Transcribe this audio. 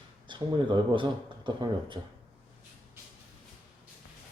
창문이 넓어서 답답함이 없죠.